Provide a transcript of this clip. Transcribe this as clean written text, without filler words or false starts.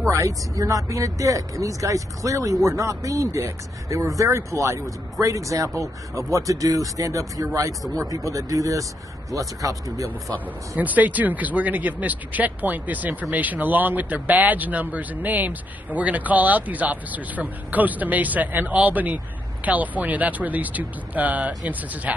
Rights, you're not being a dick. And these guys clearly were not being dicks. They were very polite. It was a great example of what to do. Stand up for your rights. The more people that do this, the lesser cops going to be able to fuck with us. And stay tuned, because we're going to give Mr. Checkpoint this information along with their badge numbers and names, and we're going to call out these officers from Costa Mesa and Albany, California. That's where these two instances happened.